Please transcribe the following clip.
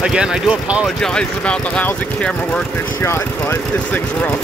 Again, I do apologize about the lousy camera work this shot, but this thing's rough.